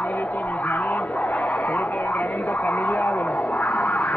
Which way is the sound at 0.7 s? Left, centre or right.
Left.